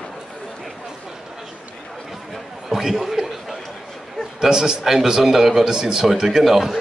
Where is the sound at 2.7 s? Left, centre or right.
Centre.